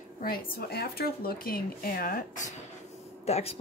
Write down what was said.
Right, so after looking at the